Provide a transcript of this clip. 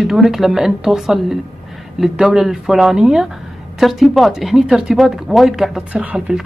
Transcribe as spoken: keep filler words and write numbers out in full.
يرشدونك لما أنت توصل للدولة الفلانية. ترتيبات هني، ترتيبات وايد قاعدة تصير خلف.